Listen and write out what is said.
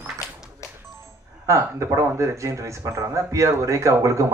இந்த படம் வந்து red giant release பண்ணுறாங்க. பிஆர் ரேகா உங்களுக்கு.